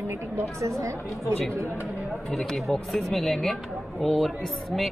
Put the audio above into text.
Magnetic boxes हैं। जी, ये देखिए बॉक्सेस मिलेंगे और इसमें।